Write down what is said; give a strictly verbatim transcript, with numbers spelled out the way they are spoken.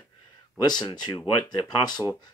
Listen to what the Apostle